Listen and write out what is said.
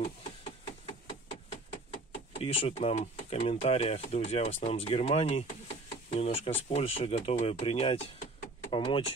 Пишут нам в комментариях друзья в основном с Германии, немножко с Польши, готовые принять, помочь.